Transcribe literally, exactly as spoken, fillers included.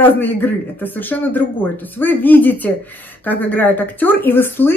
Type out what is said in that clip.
Разные игры, это совершенно другое. То есть вы видите, как играет актер, и вы слышите,